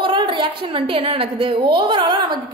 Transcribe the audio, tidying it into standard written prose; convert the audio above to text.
Overall reaction வந்துட்டு என்ன நடக்குது, ஓவராலாக நமக்கு.